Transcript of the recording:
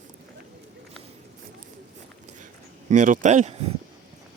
Міротель.